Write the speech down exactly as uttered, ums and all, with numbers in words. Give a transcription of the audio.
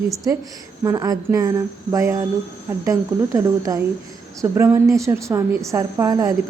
మన అజ్ఞానం, భయాలు, అడ్డంకులు తొలగుతాయి. సుబ్రహ్మణ్యేశ్వర స్వామి సర్పాల అధిపతి.